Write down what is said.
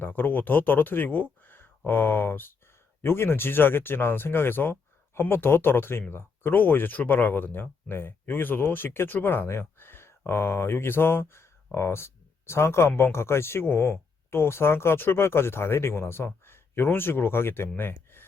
그리고 더 떨어뜨리고 여기는 지지하겠지라는 생각에서 한 번 더 떨어뜨립니다. 그러고 이제 출발을 하거든요. 네, 여기서도 쉽게 출발 안 해요. 여기서 상한가 한번 가까이 치고 또 상한가 출발까지 다 내리고 나서 이런 식으로 가기 때문에.